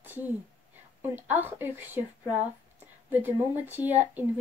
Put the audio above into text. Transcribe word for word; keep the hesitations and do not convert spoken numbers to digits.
Und auch ich schiff brav, wie die Murmeltier in.